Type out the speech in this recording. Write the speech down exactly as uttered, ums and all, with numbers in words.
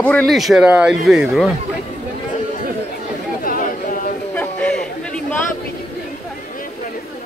Pure lì c'era il vetro, eh. Quelli mobili.